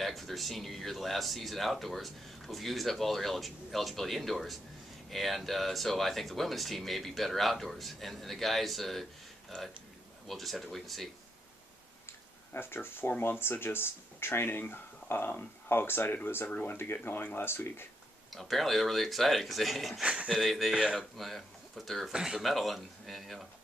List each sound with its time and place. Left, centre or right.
0.0 s speech: centre
10.2 s speech: centre
12.1 s a sound: left
13.2 s speech: left
17.5 s speech: left
18.3 s speech: centre
20.0 s speech: right
20.2 s speech: centre
22.1 s speech: centre
22.4 s speech: centre